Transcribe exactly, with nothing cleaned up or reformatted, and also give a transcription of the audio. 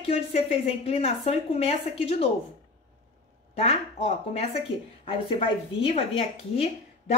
Aqui onde você fez a inclinação e começa aqui de novo, tá? Ó, começa aqui. Aí você vai vir, vai vir aqui, dá